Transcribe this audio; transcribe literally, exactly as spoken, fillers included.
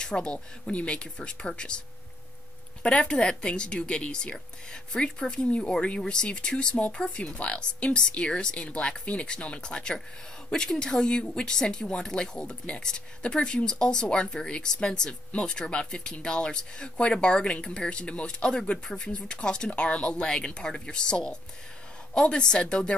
Trouble when you make your first purchase. But after that, things do get easier. For each perfume you order, you receive two small perfume vials, Imp's Ears in Black Phoenix nomenclature, which can tell you which scent you want to lay hold of next. The perfumes also aren't very expensive. Most are about fifteen dollars, quite a bargain in comparison to most other good perfumes which cost an arm, a leg, and part of your soul. All this said, though, there